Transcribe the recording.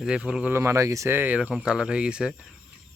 যে ফুলগুলো মারা গেছে এরকম কালার হয়ে গেছে।